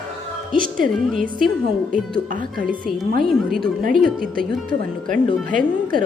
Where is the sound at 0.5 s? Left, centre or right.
Right.